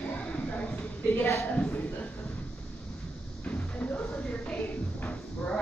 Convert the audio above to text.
Yes. And those are your paid for.